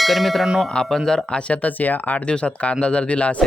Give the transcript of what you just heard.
तर मित्रांनो, आपण जर अशातच या 8 दिवसात कांदा जर दिला असेल.